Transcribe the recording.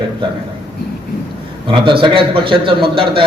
आवश्यकता नाही. पण आता सगळ्याच पक्षाचा मतदार तयार.